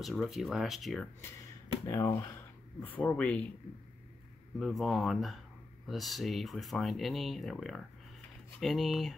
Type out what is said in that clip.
Was a rookie last year. Now, before we move on, let's see if we find any, there we are, any